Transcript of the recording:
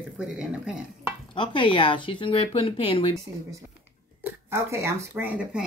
To put it in the pan. Okay, y'all. She's been ready to put in the pan. Okay, I'm spraying the pan.